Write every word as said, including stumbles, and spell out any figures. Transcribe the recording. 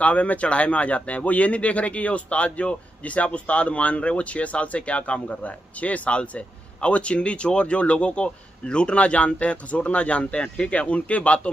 में चढ़ाई में आ जाते हैं। वो ये नहीं देख रहे कि ये उस्ताद जो जिसे आप उस्ताद मान रहे हो वो छः साल से क्या काम कर रहा है, छः साल से। अब वो चिंदी चोर जो लोगों को लूटना जानते हैं, खसोटना जानते हैं, ठीक है, उनके बातों।